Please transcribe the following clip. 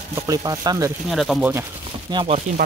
Untuk pelipatan dari sini ada tombolnya. Ini yang porsi